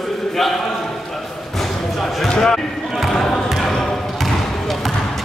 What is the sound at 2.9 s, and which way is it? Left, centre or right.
Basketball bounce, centre.